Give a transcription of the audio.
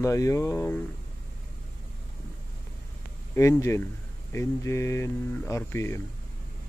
Na yung engine RPM.